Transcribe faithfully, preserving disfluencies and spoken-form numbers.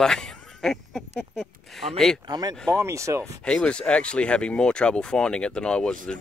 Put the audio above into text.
I meant, he, I meant by myself. He was actually having more trouble finding it than I was the